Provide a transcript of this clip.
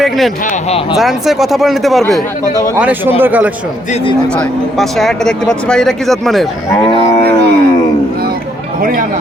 Pregnant. হ্যাঁ। জানছে কথা বলে নিতে পারবে। অনেক সুন্দর কালেকশন। জি জি জি ভাই। পাশে আরেকটা দেখতে পাচ্ছি ভাই, এটা কি জাত মানের? হরিয়ানা।